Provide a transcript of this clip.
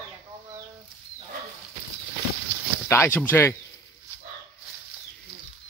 Trái sum xê.